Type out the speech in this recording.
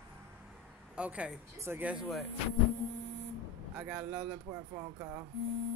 Okay, so guess what? I got another important phone call.